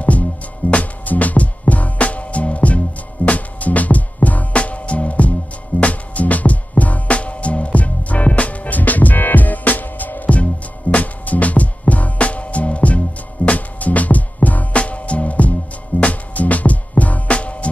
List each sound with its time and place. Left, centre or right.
0.7 s music: left